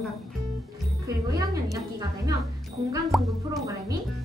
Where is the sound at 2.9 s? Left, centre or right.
Centre.